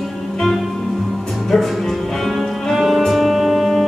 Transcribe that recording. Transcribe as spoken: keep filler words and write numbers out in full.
Perfect.